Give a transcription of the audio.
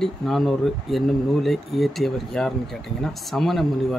400 என்னும் நூலை இயற்றியவர் யாருன்னு கேட்டிங்கன்னா சமண முனிவர்.